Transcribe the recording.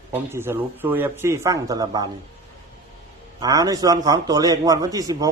ผมสิสรุปสู่ FC ฟังตะละบาดนี้ ในส่วนของตัวเลขงวดวันที่